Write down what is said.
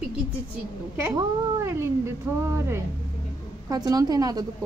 Piquititito, quer? Oi, lindo, थोरै। Quase não tem nada do.